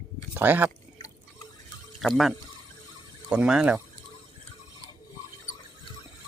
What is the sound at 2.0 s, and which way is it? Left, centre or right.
Speech, centre.